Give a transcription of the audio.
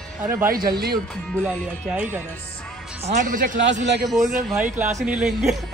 अरे भाई जल्दी बुला लिया, क्या ही कर रहा है। 8 बजे क्लास बुला के बोल रहे भाई क्लास ही नहीं लेंगे।